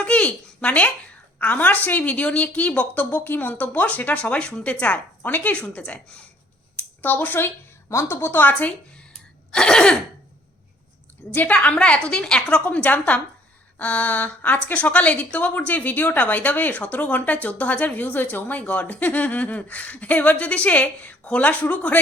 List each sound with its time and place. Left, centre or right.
0.0 s a sound: left
1.4 s a woman's voice: left
7.0 s a woman's voice: left
7.9 s a woman's voice: left
9.5 s cough: centre
11.3 s a woman's voice: left